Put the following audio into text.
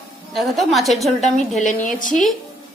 দেখো তো মাছের ঝোলটা আমি ঢেলে নিয়েছি।